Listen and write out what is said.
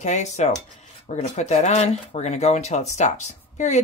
Okay, so we're going to put that on. We're going to go until it stops. Period.